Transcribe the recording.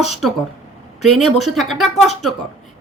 কষ্টকর, ট্রেনে বসে থাকাটা কষ্টকর।